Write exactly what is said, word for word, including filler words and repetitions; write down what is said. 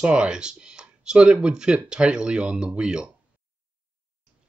Size so that it would fit tightly on the wheel.